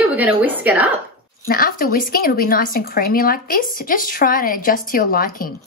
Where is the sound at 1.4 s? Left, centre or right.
Left.